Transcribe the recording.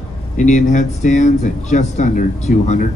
Indian Head stands at just under 200.